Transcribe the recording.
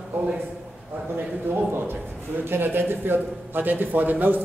Colleagues are connected to the whole project. So you can identify the most